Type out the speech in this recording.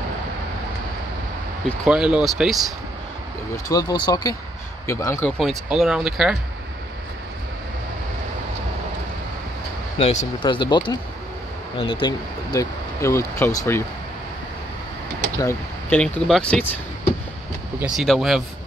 With quite a lot of space, you have your 12-volt socket, you have anchor points all around the car. Now you simply press the button and it will close for you. Now getting to the back seats, we can see that we have